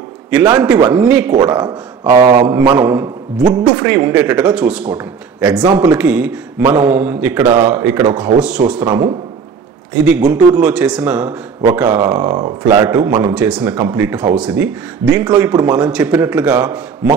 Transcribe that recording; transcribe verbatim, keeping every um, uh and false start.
ఇలాంటివన్నీ కూడా మనం వుడ్ ఫ్రీ ఉండేటట్టుగా చూసుకోవటం. ఎగ్జాంపుల్కి మనం ఇక్కడ ఇక్కడ ఒక హౌస్ చూస్తున్నాము. ఇది గుంటూరులో చేసిన ఒక ఫ్లాట్, మనం చేసిన కంప్లీట్ హౌస్ ఇది. దీంట్లో ఇప్పుడు మనం చెప్పినట్లుగా.